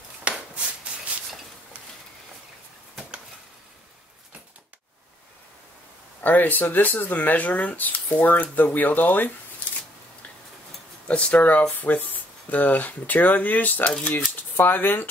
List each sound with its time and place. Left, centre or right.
0.3 s a sound: right
6.2 s speech: left
11.1 s speech: left